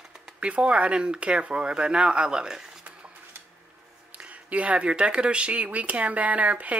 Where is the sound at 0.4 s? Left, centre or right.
Right.